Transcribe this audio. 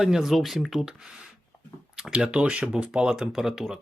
Зовсім тут, для того, щоб впала температура.